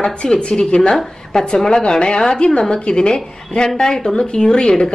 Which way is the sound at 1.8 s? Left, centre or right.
Left.